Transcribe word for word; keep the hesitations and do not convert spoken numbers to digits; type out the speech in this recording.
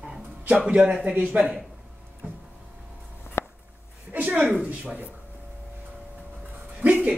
Csak ugyan rettegésben él? És őrült is vagyok. Mit